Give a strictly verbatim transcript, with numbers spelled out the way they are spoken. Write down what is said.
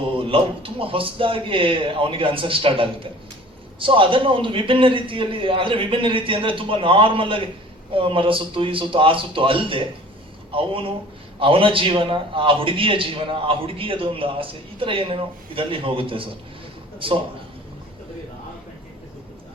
Love ತುಂಬಾ ಹೊಸದಾಗಿ ಅವನಿಗೆ ಅನ್ಸಕ್ ಸ್ಟಾರ್ಟ್ ಆಗುತ್ತೆ. ಸೊ ಅದನ್ನ ಒಂದು ವಿಭಿನ್ನ ರೀತಿಯಲ್ಲಿ, ಅಂದ್ರೆ ವಿಭಿನ್ನ ರೀತಿ ಅಂದ್ರೆ ತುಂಬಾ ನಾರ್ಮಲ್ ಆಗಿ ಆ, ಮರ ಸುತ್ತು, ಈ ಸುತ್ತು, ಆ ಸುತ್ತು ಅಲ್ಲದೆ, ಅವನು ಅವನ ಜೀವನ, ಆ ಹುಡುಗಿಯ ಜೀವನ, ಆ ಹುಡುಗಿಯದೊಂದು ಆಸೆ, ಈ ತರ ಏನೇನೋ ಇದರಲ್ಲಿ ಹೋಗುತ್ತೆ ಸರ್. ಸೊ.